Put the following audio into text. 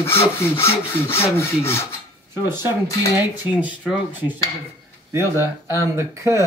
15, 16, 17. So 17, 18 strokes instead of the other, and the